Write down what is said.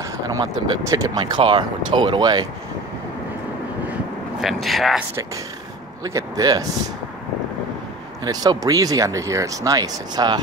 I don't want them to ticket my car or tow it away. Fantastic. Look at this. And it's so breezy under here. It's nice. It's